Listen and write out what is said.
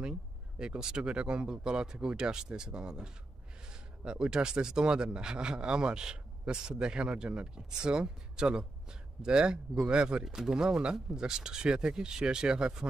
এই কষ্ট করে কম্বল তলা থেকে উঠে আসতেছে তোমাদের, উঠে আসতেছে তোমাদের না, আমার, জাস্ট দেখানোর জন্য আর কি। সো চলো যে ঘুমায় পড়ি, ঘুমাও না, জাস্ট শুয়ে থাকি, শুয়ে শুয়ে হয় ফোন।